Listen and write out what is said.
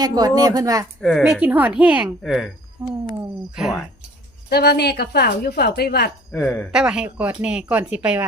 กอดแน่เพิ่นว่า เออ แม่กินฮอดแฮง เออ โอ้ ค่ะ โอ้ย แต่ว่าแม่ก็ฟ้าวอยู่ ฟ้าวไปวัด เออ แต่ว่าให้กอดแน่ก่อนสิไปวัด